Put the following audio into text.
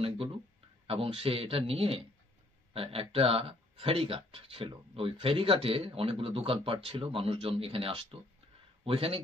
অনেকগুলো, এবং সে এটা নিয়ে একটা ফেরিঘাট ছিল, ওই ফেরিঘাটে অনেকগুলো দোকানপাট ছিল, মানুষজন এখানে আসতো। ওইখানে।